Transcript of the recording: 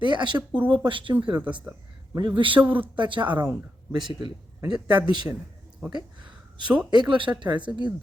ते असे पूर्व पश्चिम फिरत असतात, म्हणजे विषुववृत्ताच्या अराउंड बेसिकली, म्हणजे त्या दिशेने. ओके, सो एक लक्षात ठेवायचं की.